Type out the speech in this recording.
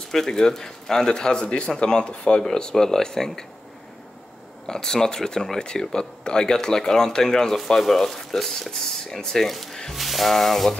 Pretty good, and it has a decent amount of fiber as well, I think. It's not written right here, but I get like around 10 grams of fiber out of this. It's insane. What